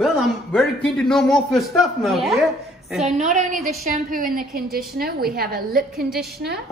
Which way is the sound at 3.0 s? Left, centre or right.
Right.